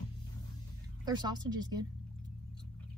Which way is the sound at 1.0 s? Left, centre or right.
Centre.